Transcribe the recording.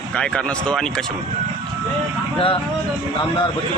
काय कारणास्तव आणि कशामुळे? या आमदार बच्चू.